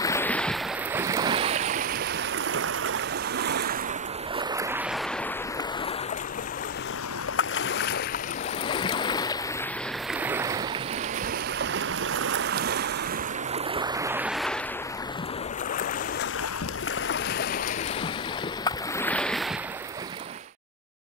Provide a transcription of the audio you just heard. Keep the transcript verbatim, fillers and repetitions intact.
(no speech)